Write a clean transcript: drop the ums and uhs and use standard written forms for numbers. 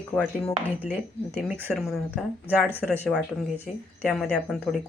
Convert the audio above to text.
एक वाटी मूग घेतले, ते मिक्सरमधून आता जाडसर असे वाटून घ्यायचे. त्यामध्ये आपण थोडी